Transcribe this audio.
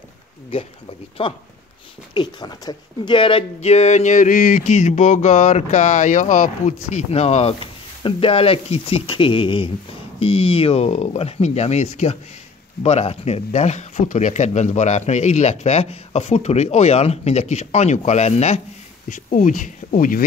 Vagy itt van? Itt van a te. Gyere, gyönyörű kis bogarkája apucinak. De le kicikém. Jó van, mindjárt mész ki a barátnőddel. Futuri a kedvenc barátnője, illetve a Futuri olyan, mint egy kis anyuka lenne, és úgy.